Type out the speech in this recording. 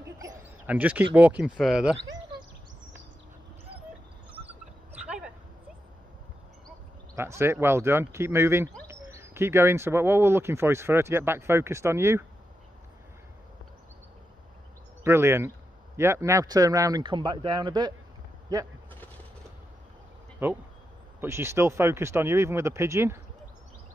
And just keep walking further. That's it, well done. Keep moving. Keep going. So what we're looking for is for her to get back focused on you. Brilliant. Yep, now turn round and come back down a bit. Yep. Oh, but she's still focused on you, even with the pigeon.